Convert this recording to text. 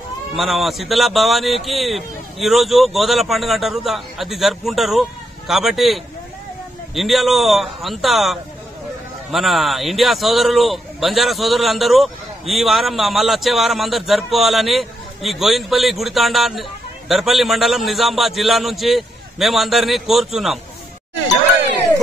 మన శీతల భవానీకి ఈ రోజు గోదల పండుగ అంటారు, అది జరుపుకుంటారు. కాబట్టి ఇండియాలో అంతా మన ఇండియా సోదరులు, బంజారా సోదరులు అందరూ ఈ వారం మళ్ళీ వచ్చే వారం అందరు జరుపుకోవాలని ఈ గోవిందపల్లి గుడితాండా దర్పల్లి మండలం నిజామాబాద్ జిల్లా నుంచి మేము అందరినీ కోరుతున్నాం.